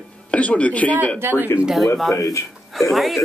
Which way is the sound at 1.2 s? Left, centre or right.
Right.